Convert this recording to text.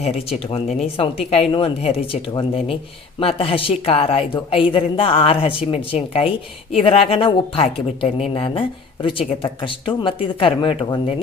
ಹೆರಿಚಿಟ್ಕೊಂಡೇನಿ. ಸೌತೆಕಾಯಿನೂ ಒಂದು ಹೆರಿಚಿಟ್ಕೊಂಡೇನಿ. ಮತ್ತು ಹಸಿ ಖಾರ ಇದು 5ರಿಂದ 6 ಹಸಿ ಮೆಣಸಿನ್ಕಾಯಿ. ಇದ್ರಾಗ ನಾ ಉಪ್ಪು ಹಾಕಿಬಿಟ್ಟೇನಿ ನಾನು ರುಚಿಗೆ ತಕ್ಕಷ್ಟು. ಮತ್ತು ಇದು ಕರಿಬೇವು ಇಟ್ಕೊಂಡೇನಿ.